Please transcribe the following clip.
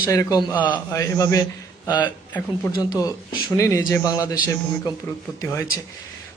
এরকম এভাবে এখন পর্যন্ত শুনিনি যে বাংলাদেশে ভূমিকম্পের উৎপত্তি হয়েছে।